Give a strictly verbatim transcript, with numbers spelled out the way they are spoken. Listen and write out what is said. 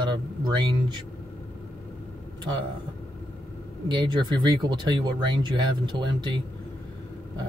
A range uh, gauge, or if your vehicle will tell you what range you have until empty. Uh,